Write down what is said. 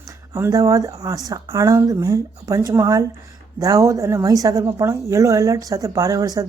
અમદાવાદ, આણંદ, પંચમહાલ, દાહોદ અને મહીસાગરમાં પણ yellow alert સાથે ભારે વરસાદ.